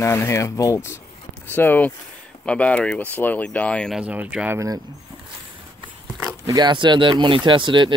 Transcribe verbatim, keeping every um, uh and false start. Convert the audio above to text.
Nine and a half volts. So my battery was slowly dying as I was driving it. The guy said that when he tested it,